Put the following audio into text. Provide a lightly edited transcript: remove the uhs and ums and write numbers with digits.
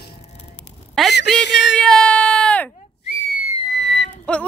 Happy New Year!